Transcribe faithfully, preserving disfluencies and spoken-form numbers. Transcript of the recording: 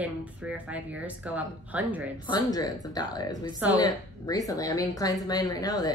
In three or five years go up hundreds. Hundreds of dollars. We've So- seen it recently. I mean, clients of mine right now that